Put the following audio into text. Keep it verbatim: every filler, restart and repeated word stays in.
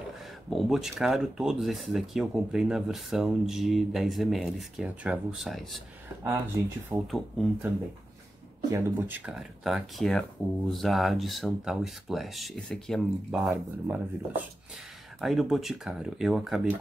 Bom, o Boticário, todos esses aqui eu comprei na versão de dez mililitros, que é a Travel Size. Ah, gente, faltou um também, que é do Boticário, tá? Que é o Zaad Santal Splash. Esse aqui é bárbaro, maravilhoso. Aí do Boticário, eu acabei